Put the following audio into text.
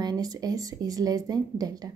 minus S is less than delta.